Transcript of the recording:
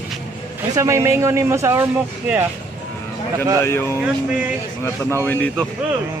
Unsa may maingon nimo sa Ormoc kaya? Maganda yung mga tanawin dito.